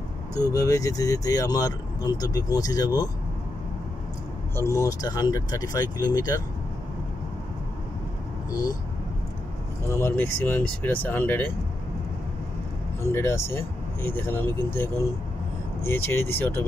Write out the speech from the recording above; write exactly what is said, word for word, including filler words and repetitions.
তো ওইভাবে যেতে যেতে আমার গন্তব্যে পৌঁছে যাব। Almost hundred thirty five kilometer. এখন আমার ম্যাক্সিমাম স্পিড আছে হান্ড্রেডে, হান্ড্রেডে আছে। এই দেখেন, আমি কিন্তু এখন এ ছেড়ে দিছি অটো।